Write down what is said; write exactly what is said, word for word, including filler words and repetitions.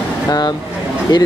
Um, it